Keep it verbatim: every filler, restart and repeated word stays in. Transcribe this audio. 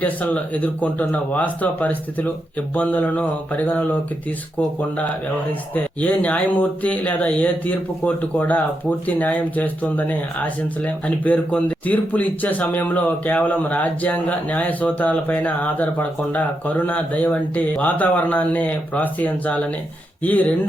పిటిషన్లు ఎదుర్కొంటున్న వాస్తవ పరిస్థితులు, ఇబ్బందులను పరిగణనలోకి తీసుకోకుండా వ్యవహరిస్తే ఏ న్యాయమూర్తి లేదా ఏ తీర్పు కోర్టు కూడా పూర్తి న్యాయం చేస్తుందని ఆశించలేం అని పేర్కొంది. తీర్పులు ఇచ్చే సమయంలో కేవలం రాజ్యాంగ న్యాయ సూత్రాలపైన ఆధారపడకుండా కరుణ, దయ వంటి వాతావరణాన్ని ప్రోత్సహించాలని, ఈ రెండు.